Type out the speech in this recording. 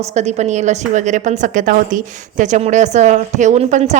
कधी पण येईल अशी वगैरे पण शक्यता होती, त्याच्यामुळे असं ठेवून पण.